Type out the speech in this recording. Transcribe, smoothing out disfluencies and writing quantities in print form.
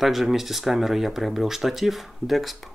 Также вместе с камерой я приобрел штатив DEXP.